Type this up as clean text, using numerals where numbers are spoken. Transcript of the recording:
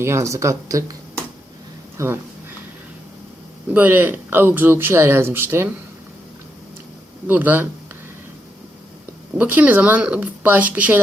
Yazdık, attık. Tamam. Böyle abuk sabuk şeyler yazmıştı. Burada bu kimi zaman başka şeyler.